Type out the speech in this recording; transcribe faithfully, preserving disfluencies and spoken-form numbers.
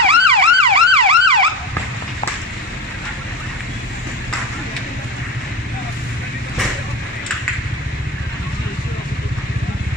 (no speech)